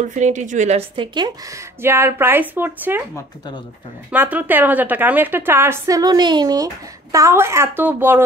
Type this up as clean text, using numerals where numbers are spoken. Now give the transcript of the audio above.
গোল্ডফিনিটি jewellers থেকে, যার price পড়ছে মাত্র 13,000 টাকা। মাত্র 13,000 টাকা। আমি একটা টার্সেলও নেইনি, তাও এত বড়।